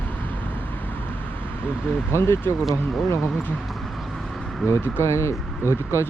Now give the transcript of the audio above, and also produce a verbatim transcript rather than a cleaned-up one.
이제 반대쪽으로 한번 올라가 보자. 어디까지 어디까지.